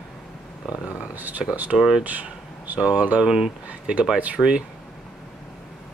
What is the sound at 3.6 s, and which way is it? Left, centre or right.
Speech, right.